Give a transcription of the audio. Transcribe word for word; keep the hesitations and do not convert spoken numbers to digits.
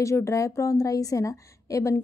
जो dry prawn rice है ना, ये बन।